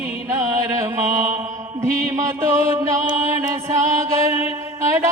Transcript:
नारमा भीम तो ज्ञान सागर.